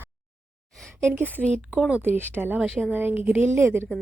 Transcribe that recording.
എനിക്ക് sweet corn ഒത്തിരി ഇഷ്ടമല്ല, പക്ഷേ എന്നാൽ എനിക്ക് ഗ്രില്ല് ചെയ്തെടുക്കുന്ന.